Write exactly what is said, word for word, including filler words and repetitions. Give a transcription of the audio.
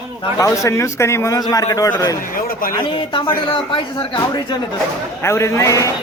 पावसाने नुकसानी म्हणूनच मार्केट वाढ राहील. आणि तांबाट्याला पाहिजे सारखं ॲव्हरेज नाही तसं. ॲव्हरेज नाही.